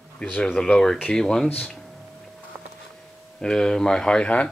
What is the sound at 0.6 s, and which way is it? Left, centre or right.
Speech, centre.